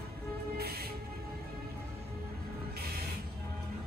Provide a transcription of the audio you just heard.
(no speech)